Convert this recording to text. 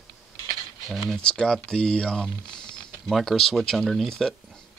And it's got the micro switch underneath it.